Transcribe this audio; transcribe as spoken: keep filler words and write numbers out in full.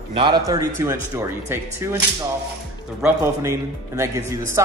Not a thirty-two inch door. You take two inches off the rough opening, and that gives you the size.